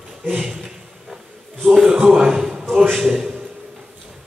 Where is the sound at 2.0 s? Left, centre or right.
Centre.